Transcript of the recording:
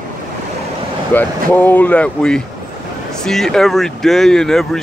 That pole that we see every day in every